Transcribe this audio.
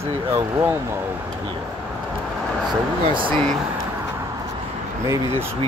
The aroma over here. So we're gonna see maybe this week.